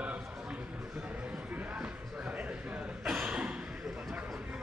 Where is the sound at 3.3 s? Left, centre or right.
Centre.